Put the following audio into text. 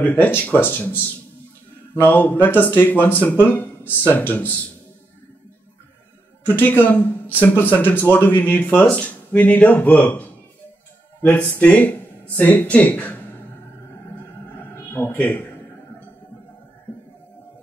WH questions. Now let us take one simple sentence. To take a simple sentence, what do we need first? We need a verb. Let's say take. Okay.